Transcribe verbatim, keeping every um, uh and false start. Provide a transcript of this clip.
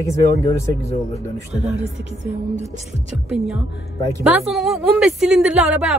sekiz V on görürsek güzel olur dönüşte de. R sekiz V on diyor, çıldırtacak beni ya. Belki Ben sana on beş silindirli araba.